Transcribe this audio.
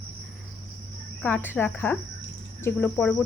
কাঠ রাখা, যেগুলো পরবর্তী।